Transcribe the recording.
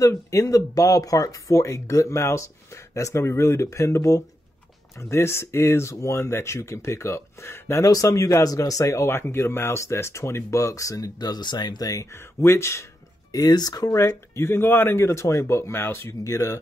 In the ballpark for a good mouse that's going to be really dependable, this is one that you can pick up. Now, I know some of you guys are going to say, oh, I can get a mouse that's 20 bucks and it does the same thing, which is correct. You can go out and get a 20 buck mouse. You can get a